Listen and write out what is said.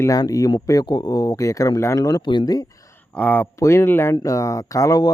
Land ఈ 31 ఎకరం ల్యాండ్లోనే పోయింది. ఆ పోయిన ల్యాండ్ కాలువ.